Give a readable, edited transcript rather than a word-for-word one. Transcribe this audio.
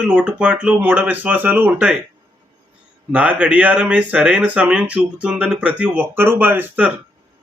లోటుపాట్లు, మూఢ విశ్వాసాలు ఉంటాయి. నా గడియారమే సరైన సమయం చూపుతుందని ప్రతి ఒక్కరూ భావిస్తారు.